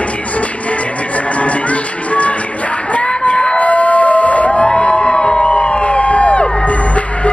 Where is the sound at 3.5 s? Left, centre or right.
Left.